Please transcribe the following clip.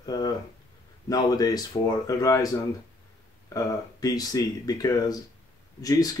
nowadays for a Ryzen PC, because Gskill